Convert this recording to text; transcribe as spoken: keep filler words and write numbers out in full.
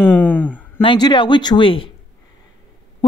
Nigeria, which way?